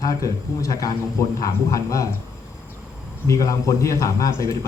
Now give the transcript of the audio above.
ถ้าเกิดผู้บัญชาการกองพลถามผู้พันว่า มีกำลังพลที่จะสามารถไปปฏิบัติ